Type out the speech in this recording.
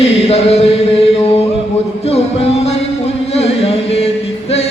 തകതൈതൈതോ കൊച്ചു പെണ്ണൻ കുഞ്ഞയലെ.